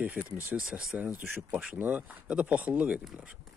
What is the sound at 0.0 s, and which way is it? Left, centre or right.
Speech, right.